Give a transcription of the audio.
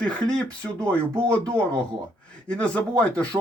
Хліб сюдою було дорого. І не забувайте, що